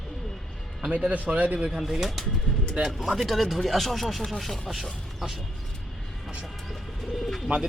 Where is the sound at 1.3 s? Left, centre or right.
Right.